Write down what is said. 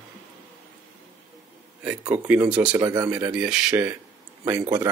Ecco qui, non so se la camera riesce a inquadrare.